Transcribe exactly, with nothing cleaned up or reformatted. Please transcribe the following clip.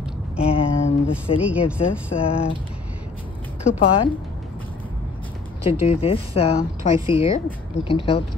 And the city gives us a coupon to do this uh, twice a year. We can fill up the